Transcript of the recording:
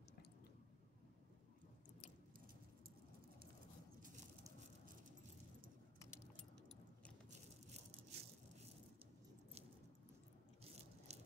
(no speech)